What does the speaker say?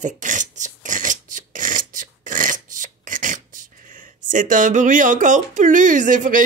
Fait critch, critch, critch, critch, critch. C'est un bruit encore plus effrayant.